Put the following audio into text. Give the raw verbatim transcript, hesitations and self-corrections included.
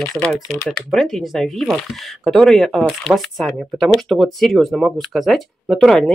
Называются вот этот бренд, я не знаю, Viva, которые а, с квасцами. Потому что вот серьезно могу сказать, натуральные.